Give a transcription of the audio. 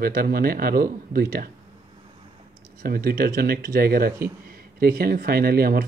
তার মানে আরও দুইটা। আমি দুইটার জন্য একটু জায়গা রাখি, রেখে আমি ফাইনালি আমার